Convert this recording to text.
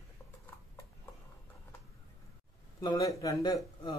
നമ്മൾ രണ്ട്